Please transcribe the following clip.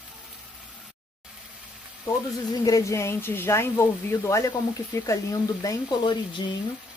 Todos os ingredientes já envolvidos, olha como que fica lindo, bem coloridinho.